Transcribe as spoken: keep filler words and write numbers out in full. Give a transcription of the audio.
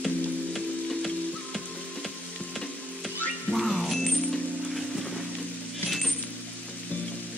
Wow.